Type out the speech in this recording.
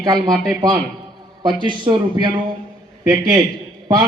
નિકાલ માટે પણ 2500 રૂપિયાનું પેકેજ પણ.